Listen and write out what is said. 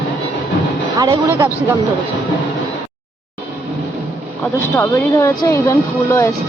হাড়ে গুড়ে ক্যাপসিকাম ধরেছে, কত স্ট্রবেরি ধরেছে, ইভেন ফুলও এসছে।